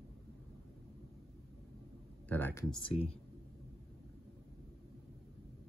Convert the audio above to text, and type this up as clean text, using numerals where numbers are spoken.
That I can see.